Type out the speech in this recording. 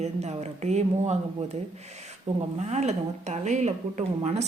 இருந்து அவர் அப்படியே மூவ் ஆகும்போது உங்கள் மேலே உங்கள் தலையில் போட்டு உங்கள் மனசு.